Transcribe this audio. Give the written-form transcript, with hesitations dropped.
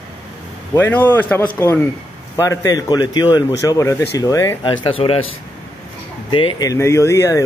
Bueno, estamos con parte del colectivo del Museo Popular de Siloé a estas horas del mediodía de